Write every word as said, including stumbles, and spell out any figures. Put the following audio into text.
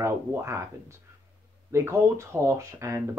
Out what happened. They call Tosh and the